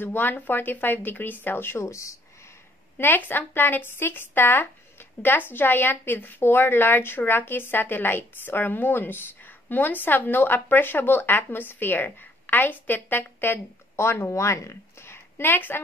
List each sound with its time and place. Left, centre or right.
0.0 s speech: left
3.0 s speech: left